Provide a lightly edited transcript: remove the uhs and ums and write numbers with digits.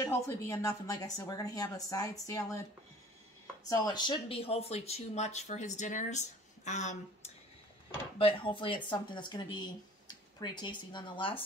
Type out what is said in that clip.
Should hopefully be enough. And like I said, we're going to have a side salad. So it shouldn't be hopefully too much for his dinners. But hopefully it's something that's going to be pretty tasty nonetheless.